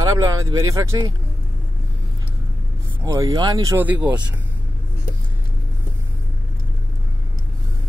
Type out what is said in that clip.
Παράπλευρα με την περίφραξη. Ο Ιωάννης ο οδηγός.